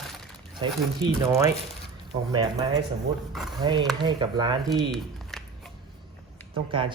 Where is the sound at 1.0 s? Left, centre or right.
Centre.